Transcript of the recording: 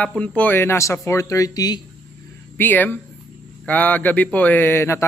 Hapon po eh nasa 4:30 PM. Kagabi po eh.